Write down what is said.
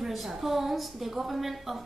Response, the government of